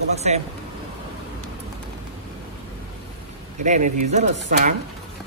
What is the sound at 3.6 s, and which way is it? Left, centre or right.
A man's voice, right.